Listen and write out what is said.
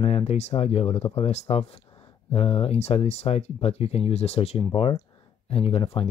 Yandere site, you have a lot of other stuff inside this site, but you can use the searching bar and you're gonna find